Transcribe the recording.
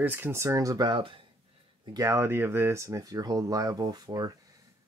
There's concerns about legality of this and if you're held liable for